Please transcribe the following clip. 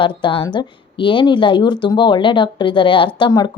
ಅರ್ಥ ಅಂದರೆ, ಏನಿಲ್ಲ, ಇವ್ರು ತುಂಬ ಒಳ್ಳೆ ಡಾಕ್ಟ್ರ್ ಇದ್ದಾರೆ, ಅರ್ಥ ಮಾಡ್ಕೊ.